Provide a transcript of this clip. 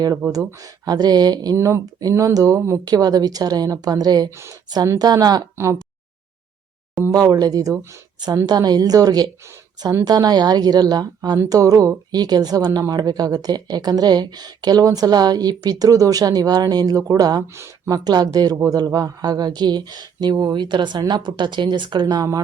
ಹೇಳ್ಬೋದು. ಆದರೆ ಇನ್ನೊಂದು ಮುಖ್ಯವಾದ ವಿಚಾರ ಏನಪ್ಪ ಅಂದರೆ, ಸಂತಾನ ತುಂಬ ಒಳ್ಳೆಯದಿದು. ಸಂತಾನ ಇಲ್ದವ್ರಿಗೆ, ಸಂತಾನ ಯಾರಿಗಿರಲ್ಲ ಅಂಥವರು ಈ ಕೆಲಸವನ್ನು ಮಾಡಬೇಕಾಗತ್ತೆ. ಯಾಕಂದರೆ ಕೆಲವೊಂದು ಸಲ ಈ ಪಿತೃದೋಷ ನಿವಾರಣೆಯಿಂದಲೂ ಕೂಡ ಮಕ್ಕಳಾಗದೇ ಇರ್ಬೋದಲ್ವ. ಹಾಗಾಗಿ ನೀವು ಈ ಥರ ಸಣ್ಣ ಪುಟ್ಟ ಚೇಂಜಸ್ಗಳನ್ನ.